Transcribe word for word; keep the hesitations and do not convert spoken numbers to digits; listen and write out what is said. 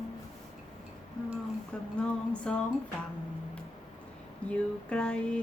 มองกำนองสองฝั่ง อยู่ไกล